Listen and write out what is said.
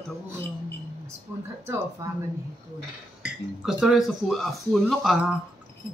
Spoon khat chau a fak a ni hi tun. Ka storage a full lawk a.